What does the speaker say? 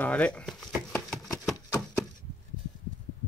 Vale.